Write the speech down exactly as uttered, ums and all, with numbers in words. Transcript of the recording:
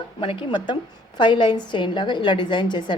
మనకి మొత్తం five lines chain లాగా ఇలా డిజైన్ చేశారు.